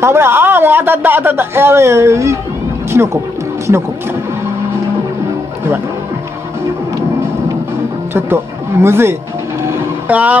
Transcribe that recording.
危ない。ああ、もう当たった、当たった。やばいやばい。キノコ、キノコ来た。やばい。ちょっと、むずい。ああ、